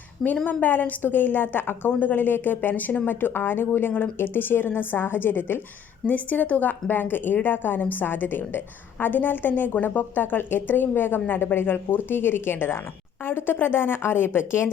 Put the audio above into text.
Minimum balance തുകയില്ലാത്ത അക്കൗണ്ടുകളിലേക്ക് പെൻഷനും മറ്റു ആനുകൂല്യങ്ങളും എത്തിച്ചേരുന്ന സാഹചര്യത്തിൽ നിശ്ചിത തുക ബാങ്ക് ഈടാക്കാനും സാധ്യതയുണ്ട്. അതിനാൽ തന്നെ ഗുണഭോക്താക്കൾ എത്രയും വേഗം നടപടികൾ പൂർത്തീകരിക്കേണ്ടതാണ്. അടുത്ത പ്രധാന അറിയിപ്പ് കേന്ദ്ര.